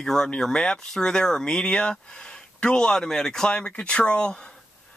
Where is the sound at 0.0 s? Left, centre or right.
Centre.